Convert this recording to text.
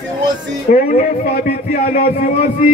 Òun ló fa ibi tí a lọ sí wọ́n sí.